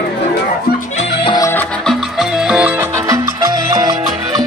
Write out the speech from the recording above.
(no speech)